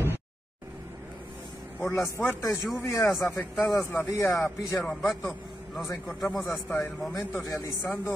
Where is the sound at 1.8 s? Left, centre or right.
Left.